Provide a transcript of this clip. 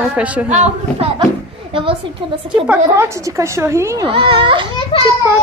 O cachorrinho. Ah, pera. Eu vou sentar nessa Que cadeira. Pacote de cachorrinho? Que